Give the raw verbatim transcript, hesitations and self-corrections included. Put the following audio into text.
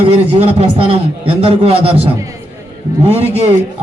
వీరి జీవన ప్రస్థానం ఎందరికో ఆదర్శం. వీరికి.